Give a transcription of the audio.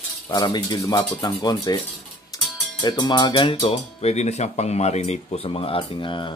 Para medyo lumapot ng konti. Ito mga ganito, pwede na siyang pang-marinate po sa mga ating